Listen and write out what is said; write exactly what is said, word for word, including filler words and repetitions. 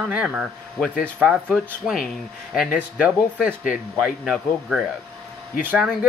hammer with this five foot swing and this double-fisted white knuckle grip. You sounding good?